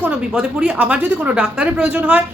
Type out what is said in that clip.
কোনো বিপদে পড়ি, আমার যদি কোনো ডাক্তারের প্রয়োজন হয়।